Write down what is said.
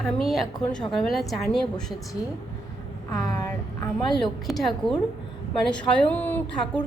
আমি এখন সকালবেলা চা নিয়ে বসেছি, আর আমার লক্ষ্মী ঠাকুর মানে স্বয়ং ঠাকুর।